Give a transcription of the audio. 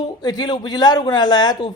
येथील उपजिल्हा रुग्णालयात.